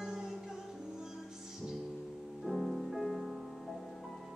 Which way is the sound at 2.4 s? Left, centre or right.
Centre.